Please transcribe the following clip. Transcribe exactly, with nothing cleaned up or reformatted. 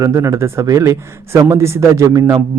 ರಂದು ನಡೆದ ಸಭೆಯಲ್ಲಿ ಸಂಬಂಧಿಸಿದ ಜಮೀನಿನ.